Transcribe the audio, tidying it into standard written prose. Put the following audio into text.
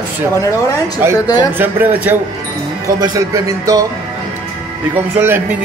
Habanero orange, este té. Ahí, Com sempre vegeu com és el pimentó i com són les mini.